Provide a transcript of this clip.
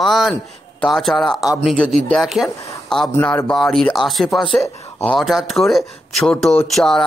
তাছাড়া আপনি যদি দেখেন আপনার বাড়ির আশেপাশে হঠাৎ করে ছোট চারা।